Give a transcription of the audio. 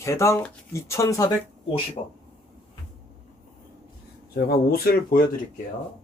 개당 2,450원. 제가 옷을 보여드릴게요.